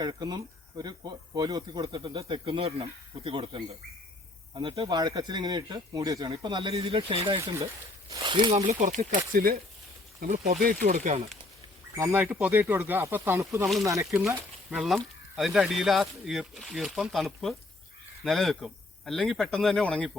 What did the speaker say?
കിഴക്കുന്നും ഒരു കോല് കുത്തി കൊടുത്തിട്ടുണ്ട്, തെക്കുന്നും ഒരെണ്ണം കുത്തി കൊടുത്തിട്ടുണ്ട്. എന്നിട്ട് വാഴക്കച്ചിൽ ഇങ്ങനെ ഇട്ട് മൂടി വെച്ചാണ്. ഇപ്പം നല്ല രീതിയിൽ ഷെയ്ഡായിട്ടുണ്ട്. ഇനി നമ്മൾ കുറച്ച് കച്ചിൽ നമ്മൾ പൊതയിട്ട് കൊടുക്കുകയാണ്. നന്നായിട്ട് പൊതയിട്ട് കൊടുക്കുക. അപ്പോൾ തണുപ്പ്, നമ്മൾ നനയ്ക്കുന്ന വെള്ളം അതിന്റെ അടിയിൽ ആ ഈർപ്പം തണുപ്പ് നിലനിൽക്കും. അല്ലെങ്കിൽ പെട്ടെന്ന് തന്നെ ഉണങ്ങിപ്പോകും.